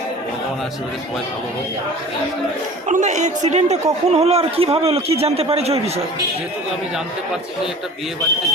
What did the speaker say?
ভগবান আশীর্বাদে সবাই ভালো হোক, এই আশা রাখি। আনন্দা, অ্যাক্সিডেন্টটা কখন হলো আর কিভাবে হলো, কি জানতে পারেছো ওই বিষয়ে? যেহেতু আমি জানতে পারছি যে একটা বিয়ে বাড়িতে।